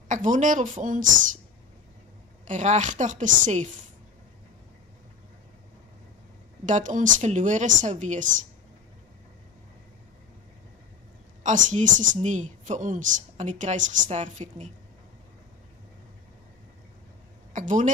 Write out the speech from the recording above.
Ek wonder of ons regtig besef dat ons verlore sou wees as Jesus nie vir ons aan die kruis gesterf het nie. Ek wonder.